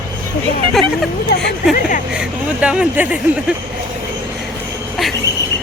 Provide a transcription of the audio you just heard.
मुद्दा म्हणते त्यांना.